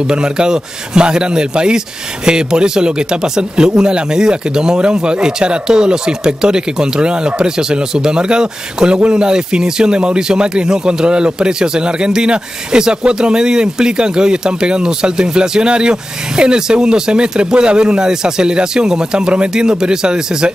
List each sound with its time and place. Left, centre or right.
0.1 s speech: centre